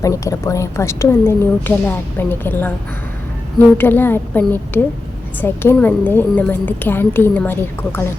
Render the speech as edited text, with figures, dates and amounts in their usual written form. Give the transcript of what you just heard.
பண்ணிக்கிற போகிறேன். ஃபஸ்ட்டு வந்து நியூட்ரலாக ஆட் பண்ணிக்கலாம். நியூட்ரலாக ஆட் பண்ணிவிட்டு செகண்ட் வந்து இந்த வந்து கேண்டி இந்த மாதிரி இருக்கும் கலர்.